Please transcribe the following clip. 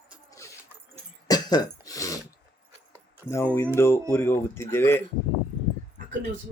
ನಾವು ಇಂದು ಊರಿಗೆ ಹೋಗುತ್ತಿದ್ದೇವೆ.